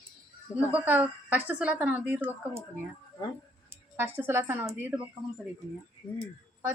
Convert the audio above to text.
ಇನ್ನು ಬೊಕ್ಕ ಫಸ್ಟ್ ಸುಲತನ ಒಂದು ಇದು ಬೊಕ್ಕ ಹೋಗ್ನಿಯ. ಫಸ್ಟ್ ಸುಲತನ ಒಂದು ಇದು ಬೊಕ್ಕ ಮುಲ್ಪ ದೀಪುನಿಯ.